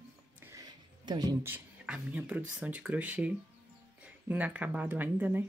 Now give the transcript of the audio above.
Então, gente, a minha produção de crochê inacabado ainda, né?